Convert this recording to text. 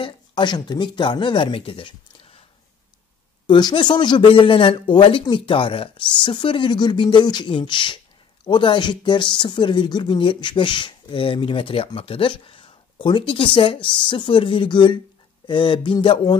Aşıntı miktarını vermektedir. Ölçme sonucu belirlenen ovallik miktarı 0,1003 inç, o da eşittir 0,1075 mm yapmaktadır. Koniklik ise 0,10.